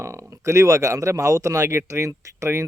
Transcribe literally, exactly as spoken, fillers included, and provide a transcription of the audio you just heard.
ಕಲಿಯುವಾಗ, ಅಂದರೆ ಮಾವುತನಾಗಿ train training.